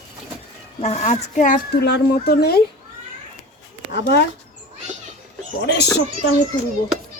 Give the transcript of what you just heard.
না, আজকে আর তোলার মতো নেই, আবার পরের সপ্তাহে তুলবো।